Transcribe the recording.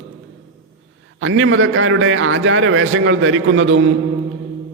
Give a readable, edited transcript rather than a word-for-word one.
അന്യമതക്കാരുടെ ആചാരവേഷങ്ങൾ ധരിക്കുന്നതും.